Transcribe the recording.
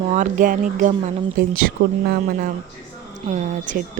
ఆర్గానిక్గా మనం పెంచుకున్న మన చెట్టు.